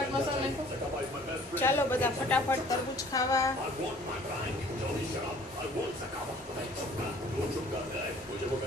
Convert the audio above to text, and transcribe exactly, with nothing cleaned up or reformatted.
મસાલો નાખો. ચાલો બધા ફટાફટ તરબૂચ ખાવા.